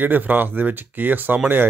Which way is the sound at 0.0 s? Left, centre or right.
Right.